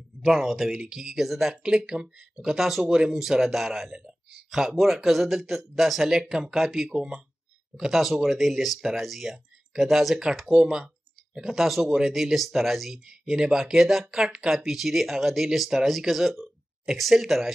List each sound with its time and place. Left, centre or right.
0.2 s speech: centre
1.5 s speech: centre
2.5 s speech: centre
6.9 s speech: centre
7.7 s speech: centre
13.2 s speech: centre